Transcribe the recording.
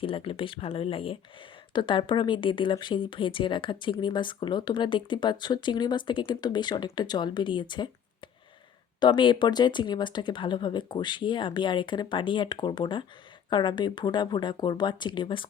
লাগলে বেশ ভালোই লাগে। তো তারপর আমি দিয়ে দিলাম সেই ভেজে রাখা চিংড়ি মাছগুলো। তোমরা দেখতে পাচ্ছ চিংড়ি মাছ থেকে কিন্তু বেশ অনেকটা জল বেরিয়েছে। তো আমি এ পর্যায়ে চিংড়ি মাছটাকে ভালোভাবে কষিয়ে আমি আর এখানে পানি অ্যাড করব না, কারণ আমি ভুনা ভুনা করবো আর চিংড়ি মাছ।